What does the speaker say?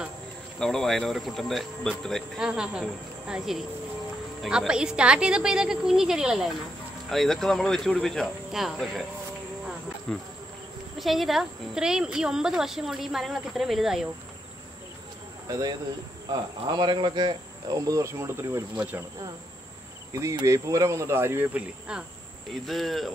നമ്മുടെ വയലോരക്കുട്ടന്റെ ബർത്ത്ഡേ. ആ ശരി. അപ്പൊ ഈ സ്റ്റാർട്ട് ചെയ്തപ്പോ ഇതൊക്കെ കുഞ്ഞു ചെടികളല്ലായിരുന്നോ? ഇതൊക്കെ നമ്മൾ വെച്ച് പിടിപ്പിച്ചാ ഇതൊക്കെ. പക്ഷേ ചേട്ടാ, ഇത്രയും ഈ 9 വർഷം കൊണ്ട് ഈ മരങ്ങളൊക്കെ ഇത്രയും വലുതായോ? അതായത് ആ മരങ്ങളൊക്കെ 9 വർഷം കൊണ്ട് ഇത്രയും വലിപ്പം വെച്ചാണ്. ഇത് ഈ വേപ്പ് മരം വന്നിട്ട് ആര്യവേപ്പില്ലേ, ഇത്.